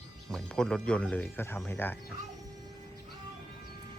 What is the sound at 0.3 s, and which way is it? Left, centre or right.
Speech, centre.